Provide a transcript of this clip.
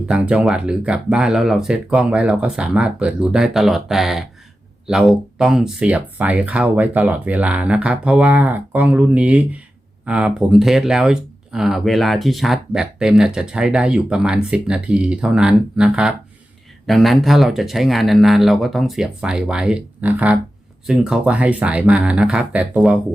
ต่างจังหวัดหรือกลับบ้านแล้วเราเซตกล้องไว้เราก็สามารถเปิดดูได้ตลอดแต่ เราต้องเสียบไฟเข้าไว้ตลอดเวลานะครับ เพราะว่ากล้องรุ่นนี้ ผม test แล้ว เวลาที่ชาร์จแบตเต็มเนี่ยจะใช้ได้อยู่ประมาณ 10 นาทีเท่านั้นนะครับ ดังนั้นถ้าเราจะใช้งานนานๆ เราก็ต้องเสียบไฟไว้นะครับ ซึ่งเขาก็ให้สายมานะครับ แต่ตัวหัว